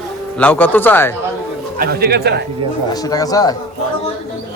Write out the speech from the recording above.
লাউ কত চায়? 80 টাকা চাই। 80 টাকা চায়।